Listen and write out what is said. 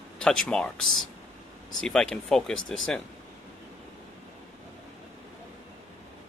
Touch marks. See if I can focus this in.